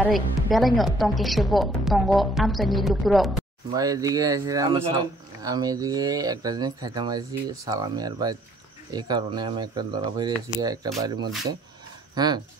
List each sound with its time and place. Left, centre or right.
0.0 s a woman's voice: centre
3.7 s speech: centre